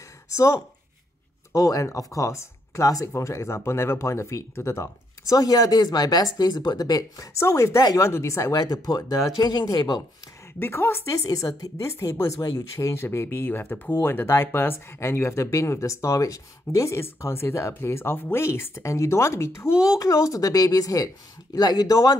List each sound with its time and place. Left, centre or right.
0.3 s speech: left
1.5 s speech: left
3.1 s speech: left
7.3 s speech: left
7.8 s speech: left
8.1 s speech: left
10.6 s a woman's voice: left
11.1 s speech: left
19.8 s speech: left